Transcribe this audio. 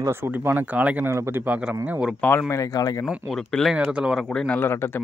நல்ல சூட்டிப்பான காளைக்கன்றுகளை பற்றி பார்க்குறோமுங்க. ஒரு பால் மேலை காளைக்கன்றும் ஒரு பிள்ளை நிறத்தில் வரக்கூடிய நல்ல ரட்டத்தை.